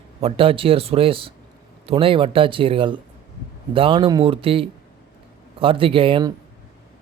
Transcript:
வட்டாட்சியர் சுரேஷ், துணை வட்டாட்சியர்கள் தாணுமூர்த்தி, கார்த்திகேயன்.